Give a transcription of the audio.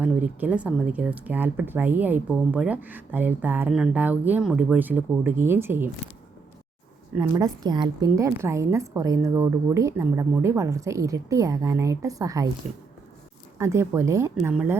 ഒരിക്കലും സമ്മതിക്കരുത്. Scalp dry ആയി പോകുമ്പോൾ തലയിൽ താരനുണ്ടാവുകയും മുടി പൊഴിച്ചിൽ കൂടുകയും ചെയ്യും. നമ്മുടെ സ്കാൽപ്പിൻ്റെ ഡ്രൈനെസ് കുറയുന്നതോടുകൂടി നമ്മുടെ മുടി വളർച്ച ഇരട്ടിയാകാനായിട്ട് സഹായിക്കും. അതേപോലെ നമ്മൾ